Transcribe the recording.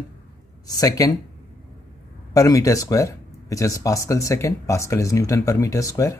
Second per meter square, which is Pascal second. Pascal is Newton per meter square.